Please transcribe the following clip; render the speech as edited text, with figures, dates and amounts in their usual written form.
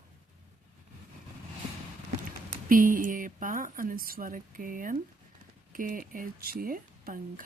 PA ಪ ಅನುಸ್ವಾರ KN KHA ಪಂಖ.